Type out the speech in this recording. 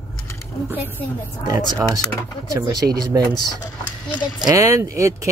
I'm fixing the tower. That's awesome. It's a Mercedes-Benz. And it can.